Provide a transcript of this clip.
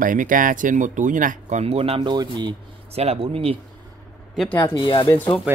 70k trên một túi như này. Còn mua 5 đôi thì sẽ là 40.000. Tiếp theo thì bên shop về.